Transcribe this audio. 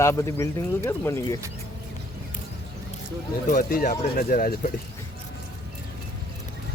આ બધી બિલ્ડિંગો કેમ બની ગઈ? એ તો હતી જ, આપણે નજર આજ પડી.